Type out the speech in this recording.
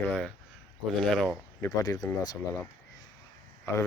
கொஞ்ச நேரம் நிப்பாட்டியிருக்குன்னு தான் சொல்லலாம். ஆகவே.